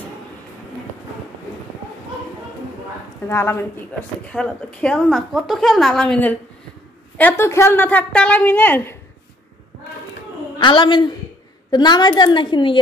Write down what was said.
আলামিন কি করছে? খেলা তো খেলনা, কত খেলনা আলামিনের, এত খেলনা থাকতে আলামিনের। আলামিন নামাই দেন নাকি নিয়ে।